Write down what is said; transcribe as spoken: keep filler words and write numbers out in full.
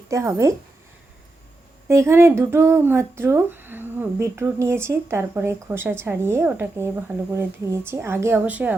হবে। তো এখানে দুটো মাত্র বিটরুট নিয়েছি, তারপরে খোসা ছাড়িয়ে ওটাকে ভালো করে ধুয়েছি। আগে অবশ্যই।